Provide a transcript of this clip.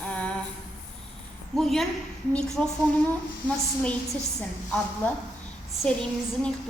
Bugün mikrofonumu nasıl eğitirsin adlı serimizin ilk